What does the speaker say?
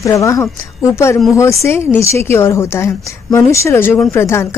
प्रवाह ऊपर मुंह से नीचे की ओर होता है। मनुष्य रजोगुण प्रधान।